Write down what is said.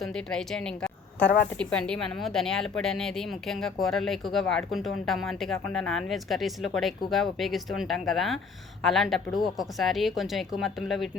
Try చేయండి. ఇంకా తర్వాత టిప్ అండి, మనము ధనియాల పొడి అనేది ముఖ్యంగా కూరల్లో ఎక్కువగా వాడుకుంటూ ఉంటాము. అంతేకాకుండా నాన్ వెజ్ కర్రీస్లో కూడా ఎక్కువగా ఉపయోగిస్తూ ఉంటాం కదా. అలాంటప్పుడు ఒక్కొక్కసారి కొంచెం ఎక్కువ మొత్తంలో వీటిని